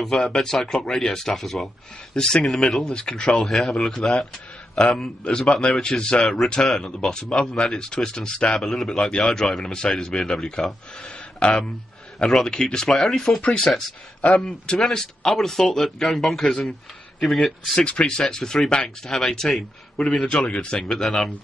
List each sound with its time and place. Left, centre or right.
0.0 s speech: centre
8.5 s speech: centre
11.0 s speech: centre
14.2 s a man's voice: centre
14.9 s speech: centre
17.7 s speech: centre
20.1 s a man's voice: left
21.0 s speech: centre